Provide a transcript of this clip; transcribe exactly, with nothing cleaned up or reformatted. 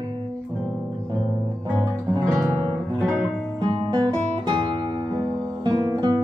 (no speech)